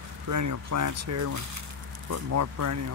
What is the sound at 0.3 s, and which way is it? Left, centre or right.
Speech, right.